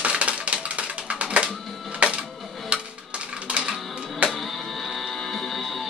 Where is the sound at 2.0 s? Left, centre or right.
Right.